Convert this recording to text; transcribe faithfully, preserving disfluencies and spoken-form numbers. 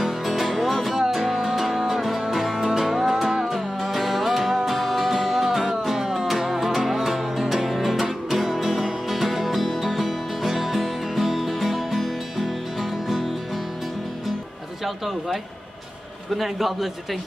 हो गया। अच्छा चलता हूँ भाई। Good night, God bless you, thank you.